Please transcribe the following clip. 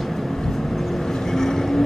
(no speech)